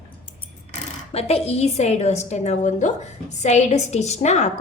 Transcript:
ಮತ್ತು ಈ ಸೈಡು ಅಷ್ಟೇ, ನಾವೊಂದು ಸೈಡು ಸ್ಟಿಚ್ನ.